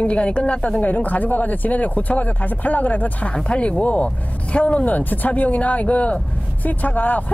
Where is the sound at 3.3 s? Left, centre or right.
Left.